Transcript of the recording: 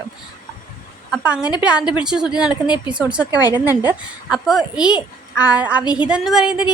അപ്പം അങ്ങനെ ഭ്രാന്ത് പിടിച്ച് ശ്രുതി നടക്കുന്ന എപ്പിസോഡ്സൊക്കെ വരുന്നുണ്ട്. അപ്പോൾ ഈ അവിഹിതം എന്ന് പറയുന്ന.